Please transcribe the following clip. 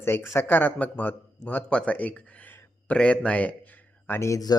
एक सकारात्मक महत्त्वाचा एक प्रयत्न आहे. आणि.